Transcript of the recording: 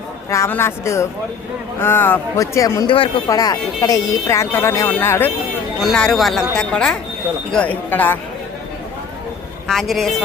రావణాసురుడు వచ్చే ముందు వరకు కూడా ఇక్కడే ఈ ప్రాంతంలోనే ఉన్నారు వాళ్ళంతా కూడా. ఇగో ఇక్కడ ఆంజనేయ.